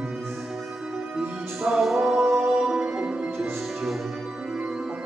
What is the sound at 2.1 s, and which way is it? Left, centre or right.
Music, centre.